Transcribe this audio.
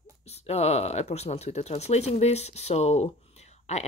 A person on Twitter translating this, so I